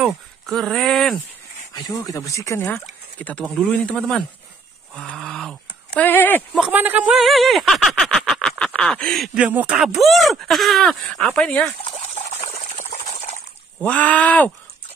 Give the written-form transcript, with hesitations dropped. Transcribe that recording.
Keren. Ayo kita bersihkan ya. Kita tuang dulu ini teman-teman. Wow. Weh, mau kemana kamu? Weh. Dia mau kabur. Apa ini ya? Wow.